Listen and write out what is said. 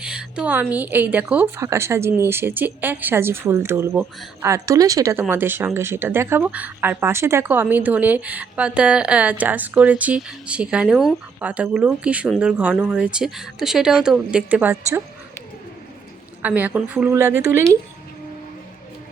তো আমি এই দেখো ফাঁকা সাজি নিয়ে এসেছি, এক সাজি ফুল তুলবো আর তুলে সেটা তোমাদের সঙ্গে সেটা দেখাবো। আর পাশে দেখো আমি ধনে পাতা চাষ করেছি, সেখানেও পাতাগুলোও কি সুন্দর ঘন হয়েছে, তো সেটাও তো দেখতে পাচ্ছ। আমি এখন ফুলগুলো আগে তুলে নিই।